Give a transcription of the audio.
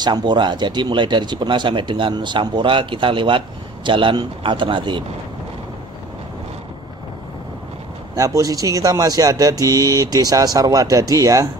Sampora. Jadi mulai dari Ciperna sampai dengan Sampora kita lewat jalan alternatif. Nah, posisi kita masih ada di Desa Sarwadadi ya.